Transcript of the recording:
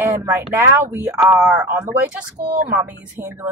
And right now we are on the way to school. Mommy's handling